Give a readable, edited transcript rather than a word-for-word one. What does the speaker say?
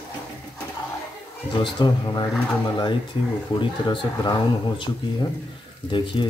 दोस्तों, हमारी जो मलाई थी वो पूरी तरह से ब्राउन हो चुकी है। देखिए।